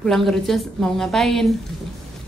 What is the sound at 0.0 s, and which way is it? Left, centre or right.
A woman's voice, centre.